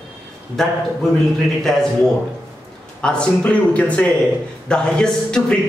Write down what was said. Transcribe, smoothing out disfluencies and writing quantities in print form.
That we will treat it as mode, or simply we can say the highest frequency.